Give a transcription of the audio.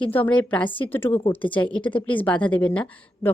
কিন্তু আমরা এর প্রায়শ্চিত্তটুকু করতে চাই, এটাতে প্লিজ বাধা দেবেন না।